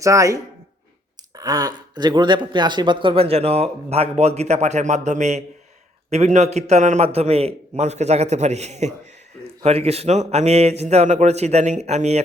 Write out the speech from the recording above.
চাই যে গুরুদেব আপনি আশীর্বাদ করবেন যেন ভাগবত গীতা পাঠের মাধ্যমে, বিভিন্ন কীর্তনের মাধ্যমে মানুষকে জাগাতে পারি। হরে কৃষ্ণ। আমি চিন্তা ভাবনা করেছি ইদানিং আমি।